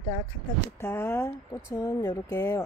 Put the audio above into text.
카타쿠타 꽃은 이렇게.